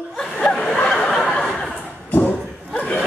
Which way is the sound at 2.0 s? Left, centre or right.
Left.